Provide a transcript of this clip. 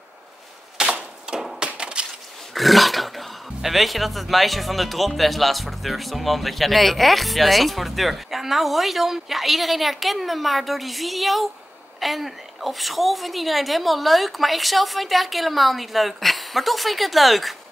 En weet je dat het meisje van de droptest laatst voor de deur stond? Want dat jij Nee, echt? Nee. Ja, stond voor de deur. Ja, nou hoi Don. Ja, iedereen herkent me maar door die video. En op school vindt iedereen het helemaal leuk. Maar ik zelf vind het eigenlijk helemaal niet leuk. Maar toch vind ik het leuk.